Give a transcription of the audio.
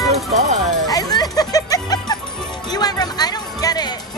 So fun. You went from I don't get it.